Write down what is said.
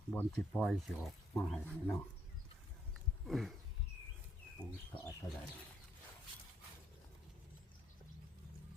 บ่อนสิปล่อยสิออกมาให้เนาะ ปูกะก็ได้